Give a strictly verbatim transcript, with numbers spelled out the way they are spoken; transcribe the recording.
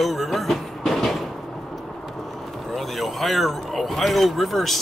River. We're on the Ohio, Ohio River.